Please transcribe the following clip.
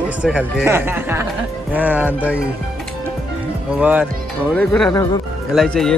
यस्तै खालके। यहाँ अन्त ओभर। कुरा नगर्नु। यसलाई चाहिँ।